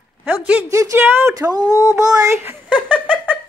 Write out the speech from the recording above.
I'll get you out. Oh, boy.